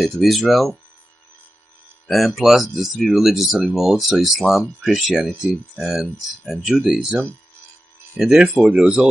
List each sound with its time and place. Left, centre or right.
0.0 s speech: centre
2.0 s speech: centre
8.2 s speech: centre